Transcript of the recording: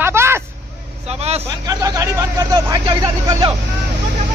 शाबाश शाबाश। बंद कर दो गाड़ी, बंद कर दो, भाग जाओ, इधर निकल जाओ।